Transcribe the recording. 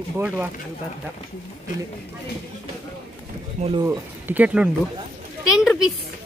Board walk ಬರ್ದ ಇಲ್ಲಿ ಮೂಲು ಟಿಕೆಟ್ಲುಂಡು. 10 ರುಪೀಸ್.